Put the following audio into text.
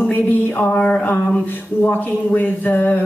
Maybe are walking with